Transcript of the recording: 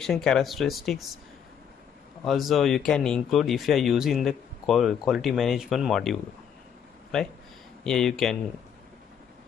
Characteristics also you can include if you are using the quality management module, right? Here you can.